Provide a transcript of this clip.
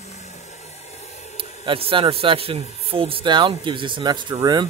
That center section folds down, gives you some extra room.